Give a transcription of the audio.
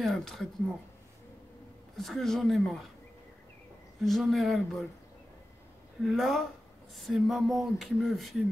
Un traitement. Parce que j'en ai marre. J'en ai ras-le-bol. Là, c'est maman qui me file.